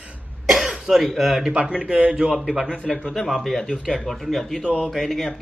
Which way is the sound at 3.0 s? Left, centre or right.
Centre.